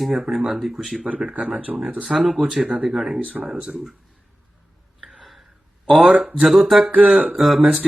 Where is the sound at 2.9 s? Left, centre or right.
Centre.